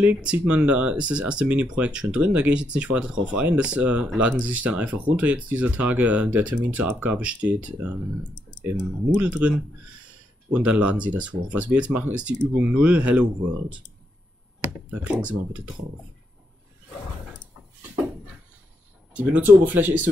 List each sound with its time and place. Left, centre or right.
0.0 s speech: centre
14.6 s speech: centre
19.1 s speech: right